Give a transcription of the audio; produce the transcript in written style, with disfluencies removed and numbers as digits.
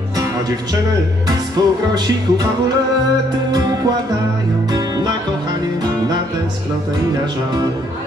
A dziewczyny z półgrosików amulety układają na kochanie, na tęsknotę i na żal.